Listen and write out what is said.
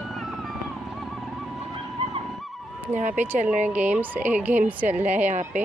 यहाँ पे चल रहे हैं गेम्स, एक गेम्स चल रहा है यहाँ पे।